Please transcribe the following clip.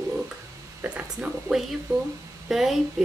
Look, but that's not what we're here for. Baby.